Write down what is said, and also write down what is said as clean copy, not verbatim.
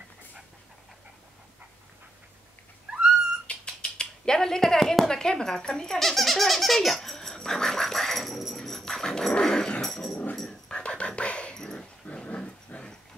Ja, der ligger derinde under kameraet. Kom lige herhen, så vi bedre kan se jer.